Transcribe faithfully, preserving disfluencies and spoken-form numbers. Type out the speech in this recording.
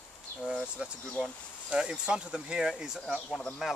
Uh, so that's a good one. Uh, in front of them here is uh, one of the mallows.